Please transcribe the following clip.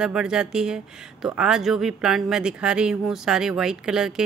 बढ़ जाती है। तो आज जो भी प्लांट मैं दिखा रही हूँ सारे वाइट कलर के।